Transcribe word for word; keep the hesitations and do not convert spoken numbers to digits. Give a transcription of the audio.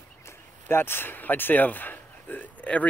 That's, I'd say, of every